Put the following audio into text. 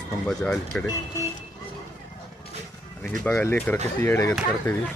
स्तंभाच्या अलीकडे. आणि ही बघा लेकरं कशी येड्यागत करते ती.